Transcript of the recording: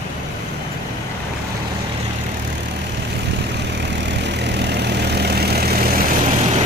(no speech)